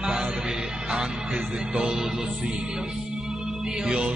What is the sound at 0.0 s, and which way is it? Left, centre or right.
Music, right.